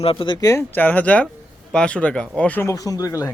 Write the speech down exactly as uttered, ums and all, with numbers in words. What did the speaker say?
আমরা আপনাদেরকে চার হাজার পাঁচশো টাকা। অসম্ভব সুন্দর একটা লেহেঙ্গা।